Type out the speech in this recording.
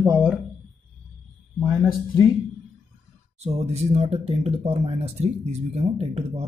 Power minus 3. So this is not a 10 to the power minus 3, this become a 10 to the power.